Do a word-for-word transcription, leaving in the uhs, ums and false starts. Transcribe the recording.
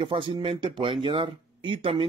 Que fácilmente pueden llenar. Y también